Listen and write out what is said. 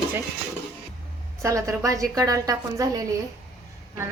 चला तर भाजी कडाला टाकून झालेली आहे. आणि.